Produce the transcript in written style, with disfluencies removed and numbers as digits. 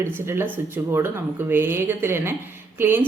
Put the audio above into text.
പിടിച്ചിട്ടുള്ള switch board നമുക്ക് വേഗത്തിൽ തന്നെ ക്ലീൻ.